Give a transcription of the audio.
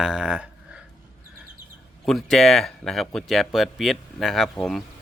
กุญแจนะครับกุญแจเปิดปิดนะครับผม